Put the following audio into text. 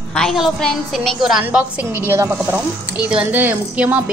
Hi hello friends, இன்றைக்கி ஒரு unboxing video தான் பார்க்க போகிறோம். இது வந்து முக்கியமாக.